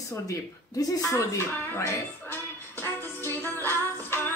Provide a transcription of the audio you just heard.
So deep. This is so deep, right? Let this be the last.